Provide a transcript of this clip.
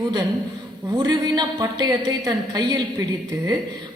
தூதன் உருவின பட்டயத்தை தன் கையில் பிடித்து.